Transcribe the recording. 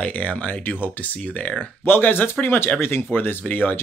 I am, and I do hope to see you there. Well, guys, that's pretty much everything for this video. I